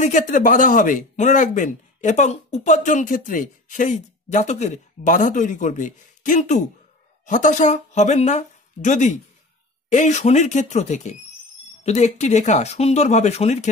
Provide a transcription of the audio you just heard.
ক্ষেত্রে বাধা হবে, মনে রাখবেন, এবং উপার্জন ক্ষেত্রে সেই জাতকের বাধা তৈরি করবে। কিন্তু হতাশা হবেন না, যদি এই শনির ক্ষেত্র থেকে যদি একটি রেখা সুন্দরভাবে শনির